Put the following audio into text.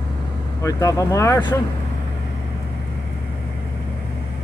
Oitava marcha.